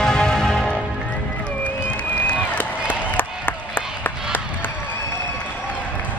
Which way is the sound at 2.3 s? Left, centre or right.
Left.